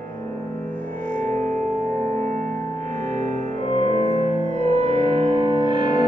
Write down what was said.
(no speech)